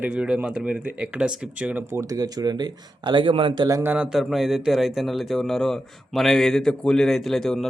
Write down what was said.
Video మాత్రం మీరైతే ఎక్కడ స్కిప్ చేయకుండా పూర్తిగా చూడండి. అలాగే మన తెలంగాణ తరపున ఏదైతే రైతన్నలు అయితే ఉన్నారో, మన ఏదైతే కూలీ రైతులు అయితే ఉన్నారో.